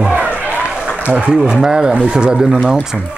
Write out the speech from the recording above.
He was mad at me because I didn't announce him.